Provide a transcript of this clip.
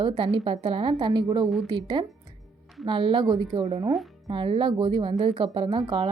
தண்ணி பத்தலைன்னா தண்ணி கூட ஊற்றிட்டு நல்லா கொதிக்க விடணும். நல்லா கொதி வந்ததுக்கப்புறம் தான் காளான்.